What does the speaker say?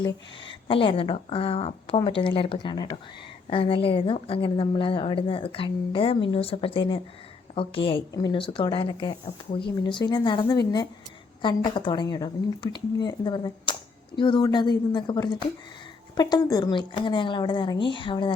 നല്ലതായിരുന്നു കേട്ടോ. പോകാൻ പറ്റുന്ന എല്ലാവരും പോയി കാണാം കേട്ടോ. നല്ലതായിരുന്നു. അങ്ങനെ നമ്മൾ അവിടെ നിന്ന് കണ്ട് മിന്നൂസ് അപ്പോഴത്തേന് ഓക്കെ ആയി. മിന്നൂസ് തൊടാനൊക്കെ പോയി. മിന്നൂസ് പിന്നെ നടന്ന് പിന്നെ കണ്ടൊക്കെ തുടങ്ങി കേട്ടോ. പിന്നെ ഇങ്ങനെ എന്താ പറയുക, അയ്യോ അതുകൊണ്ട് അത് ഇതെന്നൊക്കെ പറഞ്ഞിട്ട് പെട്ടെന്ന് തീർന്നു പോയി. അങ്ങനെ ഞങ്ങൾ അവിടെ നിന്ന് ഇറങ്ങി. അവിടെ.